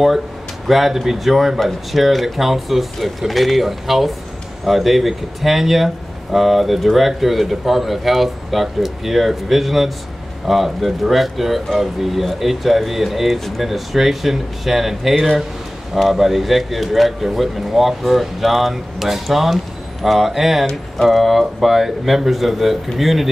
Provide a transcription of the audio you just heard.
Glad to be joined by the chair of the Council's Committee on Health, David Catania, the director of the Department of Health, Dr. Pierre Vigilance, the director of the HIV and AIDS Administration, Shannon Hayter, by the executive director, Whitman Walker, John Blanchon, and by members of the community.